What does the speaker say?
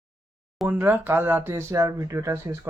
বন্ধুরা, কাল রাতে এসে আর ভিডিওটা শেষ।